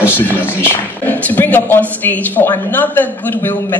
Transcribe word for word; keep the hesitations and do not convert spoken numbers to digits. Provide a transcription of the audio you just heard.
Of civilization. To bring up on stage for another goodwill message.